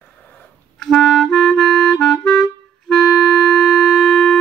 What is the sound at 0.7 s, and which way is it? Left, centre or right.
Clarinet, centre.